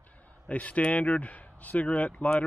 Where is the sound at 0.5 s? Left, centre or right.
Left.